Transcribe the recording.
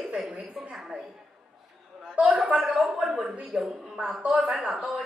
Về Nguyễn Phương Hằng này. Tôi không phải là cái bóng của anh Huỳnh Uy Dũng, mà tôi phải là tôi.